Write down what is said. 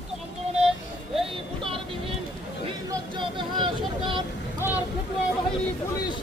আন্দোলনে এই ভোটারবিহীন নির্লজ্জ বেহায়া সরকার আর পেটুয়া বাহিনী পুলিশ।